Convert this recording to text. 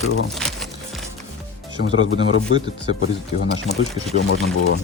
Що ми зараз будемо робити, це порізати його на шматочки, щоб його можна було.